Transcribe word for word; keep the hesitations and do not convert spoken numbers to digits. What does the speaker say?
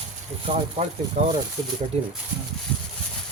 ஒரு கா பாலித்தீன் கவரை எடுத்து இப்படி கட்டிடணும்.